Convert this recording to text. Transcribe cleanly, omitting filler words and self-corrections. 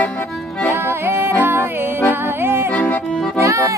La era, era, era.